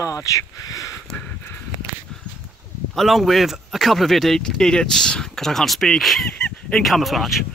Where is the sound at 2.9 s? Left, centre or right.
Centre.